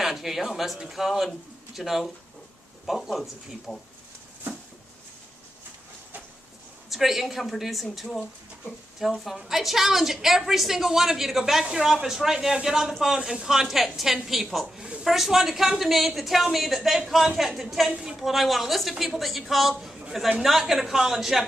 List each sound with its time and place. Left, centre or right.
0.0 s a man's voice: centre
6.9 s a woman's voice: centre